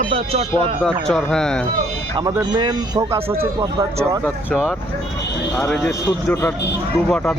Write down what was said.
পদ্মার চর, হ্যাঁ। আমাদের মেন ফোকাস হচ্ছে পদ্মার চর। পদ্মার চর। আর এই যে সূর্যটা ডুবাটা।